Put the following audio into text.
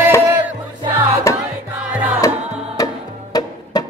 पुरशा गोंयकारा.